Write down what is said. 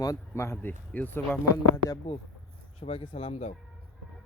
মাহাদি, ইউসুফ আহমদ মাহাদি আব্বু, সবাইকে সালাম দাও।